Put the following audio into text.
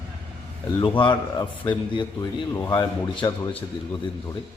লোহার ফ্রেম দিয়ে তৈরি, লোহায় মরিচা ধরেছে দীর্ঘদিন ধরে।